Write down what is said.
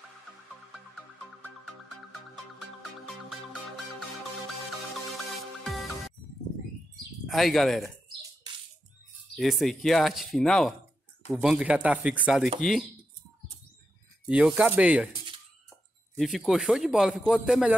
Aí, galera. Esse aqui é a arte final, ó. O banco já tá fixado aqui. E eu acabei, ó. E ficou show de bola. Ficou até melhor.